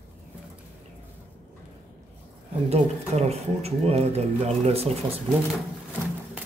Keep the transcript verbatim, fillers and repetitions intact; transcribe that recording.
نبداو بالذكر الخوت، هو هذا اللي على اليسار face blanc.